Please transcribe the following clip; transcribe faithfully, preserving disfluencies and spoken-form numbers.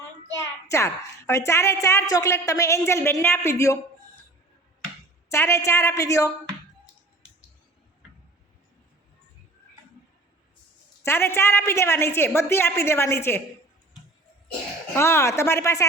ચાર. હવે ચારે ચાર ચોકલેટ તમે એન્જલ બેનને આપી દ્યો. ચારે ચાર આપી દ્યો. ચારે ચાર આપી દેવાની છે, બધી આપી દેવાની છે. હા, તમારી પાસે.